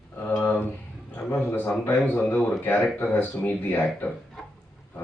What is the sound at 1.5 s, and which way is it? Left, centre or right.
A man's voice, left.